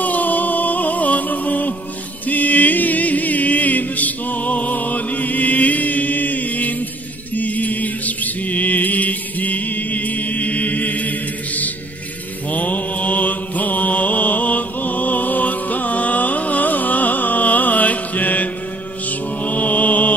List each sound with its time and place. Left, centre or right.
0.0 s music: left
7.3 s mantra: left